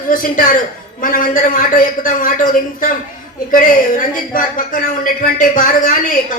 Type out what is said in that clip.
చూసింటారు. మనం అందరం auto ఎక్కుతాం, auto దిగుతాం. ఇక్కడే రంజిత్ బార్ పక్కన ఉన్నటువంటి బారు కానీ,